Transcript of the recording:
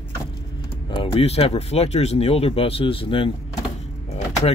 We used to have reflectors in the older buses, and then Craig